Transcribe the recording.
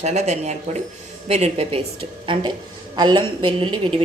ధనియాల పొడి, వెల్లుల్లిపాయ పేస్ట్. అంటే అల్లం వెల్లుల్లి విడివిడి.